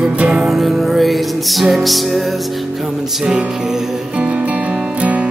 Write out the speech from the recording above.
Were born and raised in Texas, come and take it.